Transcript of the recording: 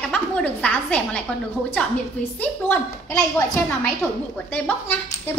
Các bác mua được giá rẻ mà lại còn được hỗ trợ miễn phí ship luôn. Cái này gọi cho em là máy thổi bụi của T-Box nha.